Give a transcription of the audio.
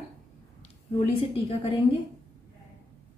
रोली से टीका करेंगे।